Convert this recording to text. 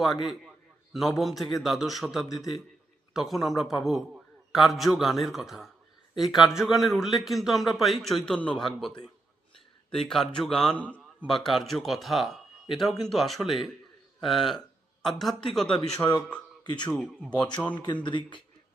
আগে নবম থেকে দ্বাদশ শতাব্দীতে, তখন আমরা পাব কার্যগানের কথা। এই কার্যগানের উল্লেখ কিন্তু আমরা পাই চৈতন্য ভাগবতে। তো এই কার্যগান বা কার্যকথা এটাও কিন্তু আসলে আধ্যাত্মিকতা বিষয়ক কিছু বচন কেন্দ্রিক।